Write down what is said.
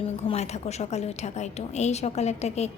তুমি ঘুমায় থাকো, সকালে উঠা কাইটো। এই সকালে একটা কেক।